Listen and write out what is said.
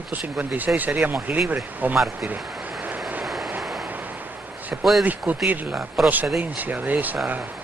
1956 seríamos libres o mártires. Se puede discutir la procedencia de esa